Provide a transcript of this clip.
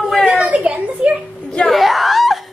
You did that again this year? Yeah. Yeah.